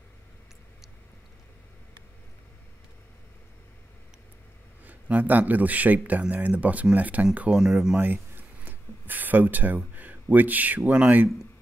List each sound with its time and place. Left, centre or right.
4.8 s a man's voice: right
7.5 s speech: centre
8.0 s a sound: right
9.9 s speech: right